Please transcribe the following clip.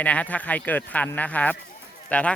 นะฮะถ้าใครเกิดทันนะครับ แต่ถ้า